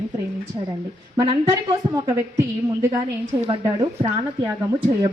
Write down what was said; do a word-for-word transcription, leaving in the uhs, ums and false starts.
ప్రేమించాడండి. మనందరి కోసం ఒక వ్యక్తి ముందుగానే ఏం చేయబడ్డాడు? ప్రాణత్యాగము చేయబడ్డాడు.